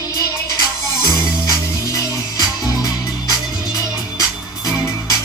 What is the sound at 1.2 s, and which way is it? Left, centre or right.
Music, left.